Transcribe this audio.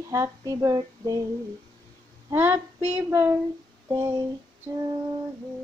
Happy birthday. Happy birthday to you.